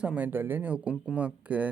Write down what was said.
ಸಮಯದಲ್ಲಿ ನೀವು ಕುಂಕುಮಕ್ಕೆ.